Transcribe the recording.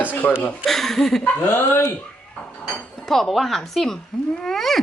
It's quite enough. เฮ้ย พ่อบอกว่าห้ามซิม